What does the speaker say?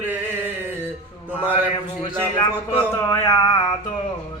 তোমারে পুষিলাম কত আদরে।